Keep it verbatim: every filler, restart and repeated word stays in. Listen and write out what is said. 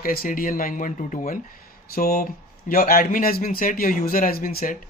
S A D L nine one two two one. So your admin has been set, your user has been set.